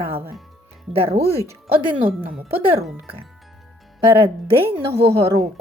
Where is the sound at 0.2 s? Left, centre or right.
Centre.